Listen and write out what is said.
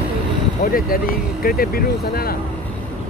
Oh, dia dari kereta biru sana lah.